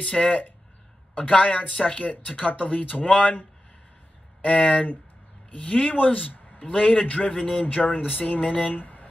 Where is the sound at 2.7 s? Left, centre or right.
Left.